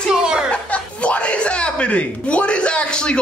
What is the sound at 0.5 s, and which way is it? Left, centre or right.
Speech, left.